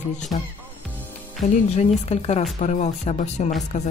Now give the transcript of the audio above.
Халиль же несколько раз порывался обо всем рассказать.